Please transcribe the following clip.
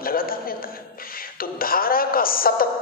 लगातार रहता है। तो धारा का सतत।